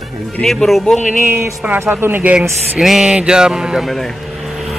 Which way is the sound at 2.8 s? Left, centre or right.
Centre.